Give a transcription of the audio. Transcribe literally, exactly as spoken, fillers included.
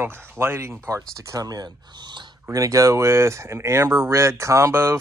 Lighting parts to come in. We're gonna go with an amber red combo.